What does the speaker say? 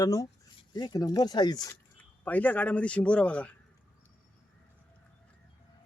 मित्रांनो, एक number size. पहिल्या गाड्यामध्ये शिंबोरा बघा.